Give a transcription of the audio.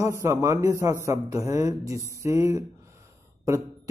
सामान्य सा शब्द है जिससे।